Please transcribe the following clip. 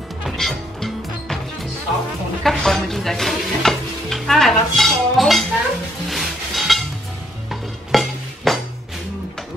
Acho que só a única forma de usar isso aí, né? Ah, ela solta.